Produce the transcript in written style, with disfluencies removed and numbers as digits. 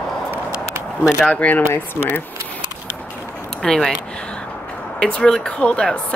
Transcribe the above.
My dog ran away somewhere. Anyway, it's really cold outside.